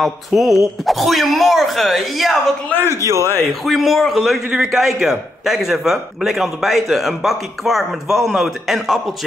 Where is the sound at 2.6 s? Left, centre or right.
Left.